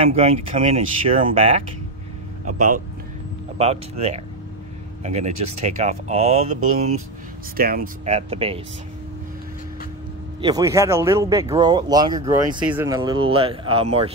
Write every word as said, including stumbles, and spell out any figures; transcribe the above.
I'm going to come in and shear them back about, about to there. I'm gonna just take off all the blooms, stems at the base. If we had a little bit grow longer growing season, a little uh, more